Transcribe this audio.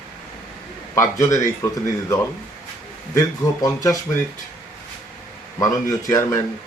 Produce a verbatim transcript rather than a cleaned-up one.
পাঁচজনের এই প্রতিনিধি দল দীর্ঘ পঞ্চাশ মিনিট মাননীয় চেয়ারম্যান।